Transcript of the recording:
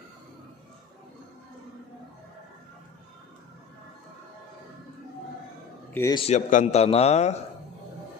Oke, siapkan tanah.